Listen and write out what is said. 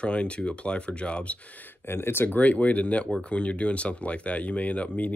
Trying to apply for jobs. And it's a great way to network when you're doing something like that. You may end up meeting